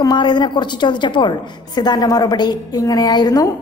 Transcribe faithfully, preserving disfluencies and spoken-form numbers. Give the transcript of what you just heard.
മാറിയതിനെക്കുറിച്ച് ചോദിച്ചപ്പോൾ സിദാന്റെ മറുപടി ഇങ്ങനെയായിരുന്നു.